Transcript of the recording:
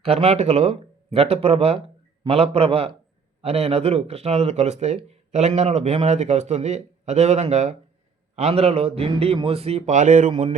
కర్ణాటకలో ఘటప్రభ, మలప్రభ అనే నదులు కృష్ణానదులు కలుస్తాయి. తెలంగాణలో భీమనది కలుస్తుంది. అదేవిధంగా ఆంధ్రాలో దిండి, మూసి, పాలేరు, మున్నేరు.